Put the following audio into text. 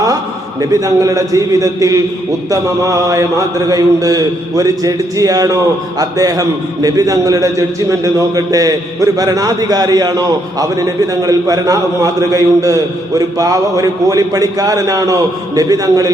നബി തങ്ങളുടെ ജീവിതത്തിൽ ഉത്തമമായ മാതൃകയുണ്ട്. ഒരു ജഡ്ജിയാണോ അദ്ദേഹം? നബി തങ്ങളുടെ ജഡ്ജ്മെന്റ് നോക്കട്ടെ. ഒരു ഭരണാധികാരിയാണോ? അവന് നബി തങ്ങളിൽ മാതൃകയുണ്ട്. ഒരു കൂലിപ്പണിക്കാരനാണോ? നബി തങ്ങളിൽ